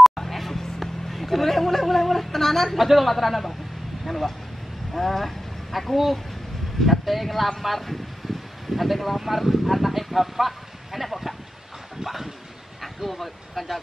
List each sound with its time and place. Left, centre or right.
0.0 s a sound: centre
1.2 s speech: centre
12.8 s speech: centre